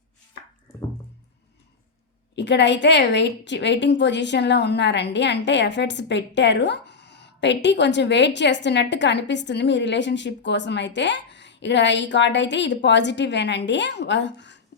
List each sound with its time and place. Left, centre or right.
2.3 s a woman's voice: left